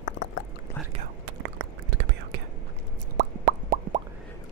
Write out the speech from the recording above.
Let it go. It's gonna be okay.